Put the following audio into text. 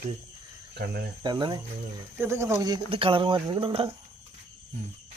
കണ്ണനെ. കണ്ണനെ ഇതൊക്കെ നോക്കി, ഇത് കളർ മാറ്റുന്നു.